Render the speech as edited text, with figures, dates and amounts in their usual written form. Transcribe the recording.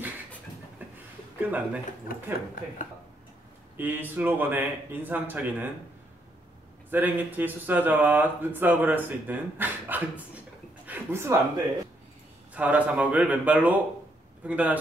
끝났네. 못해 못해. 이 슬로건의 인상착의는 세렝게티 숫사자와 눈싸움을 할 수 있는 웃으면 안 돼. 사하라 사막을 맨발로 횡단할.